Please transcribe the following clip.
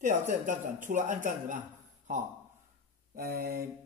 最好这样转，除了按赞怎么样？好，。